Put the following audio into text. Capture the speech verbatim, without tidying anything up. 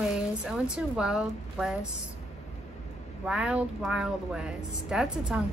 Anyways, I went to Wild West, Wild Wild West. That's a tongue.